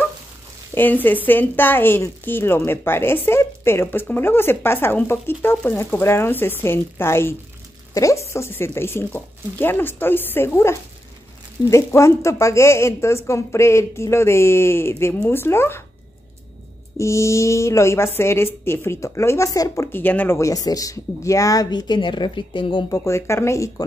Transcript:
En 60 el kilo, me parece. Pero pues como luego se pasa un poquito, pues me cobraron 63 o 65. Ya no estoy segura de cuánto pagué. Entonces compré el kilo de muslo y lo iba a hacer frito. Lo iba a hacer porque ya no lo voy a hacer. Ya vi que en el refri tengo un poco de carne y con